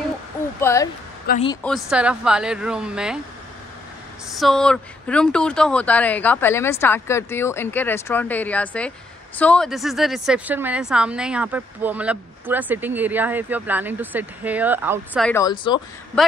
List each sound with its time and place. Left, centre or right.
0.6 s speech: centre
1.2 s speech: left
1.5 s a woman's voice: centre
4.3 s a woman's voice: centre